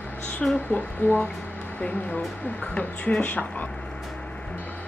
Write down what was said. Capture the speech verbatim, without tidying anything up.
吃火锅，肥牛不可缺少。